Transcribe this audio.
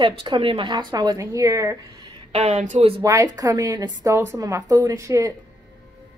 Kept coming in my house when I wasn't here. To his wife come in and stole some of my food and shit.